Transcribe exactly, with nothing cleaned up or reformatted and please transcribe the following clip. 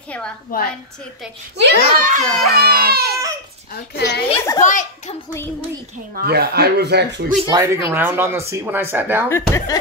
Kayla. What? One, two, three. You got pranked! Okay. His butt completely came off. Yeah, I was actually We sliding around on the seat when I sat down.